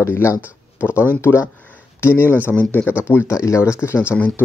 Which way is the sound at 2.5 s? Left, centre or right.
Left.